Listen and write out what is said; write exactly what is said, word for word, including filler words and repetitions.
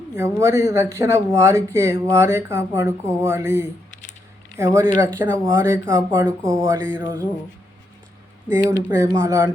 ఎవరి రక్షణ వారికే, వారే కాపాడుకోవాలి. ఎవరి రక్షణ వారే కాపాడుకోవాలి. ఈరోజు దేవుని ప్రేమ అలాంటి.